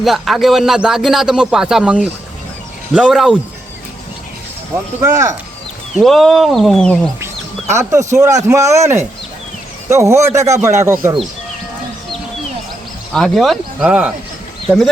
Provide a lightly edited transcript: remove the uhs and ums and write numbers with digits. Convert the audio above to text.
આગેવાનના દાગીના તો હું પાછા લવરાવું જ. હોમતુભા. ઓહો. આ તો સોર હાથમાં આવે ને તો 100% ભડાકો કરું. આગેવાન. હા. તમે તો.